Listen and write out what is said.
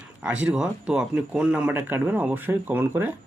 80-র ঘর। তো আপনি কোন নাম্বারটা কাটবেন অবশ্যই কমেন্ট করে।